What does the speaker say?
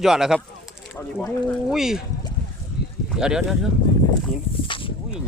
ยอดแล้วครับ โอ้ย เดี๋ยวเดี๋ยวเดี๋ยวเดี๋ยว